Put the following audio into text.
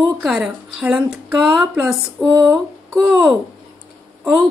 Car, ହଳନ୍ତ କ plus ଓ, କୋ।